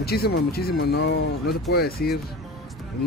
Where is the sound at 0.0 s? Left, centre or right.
Left.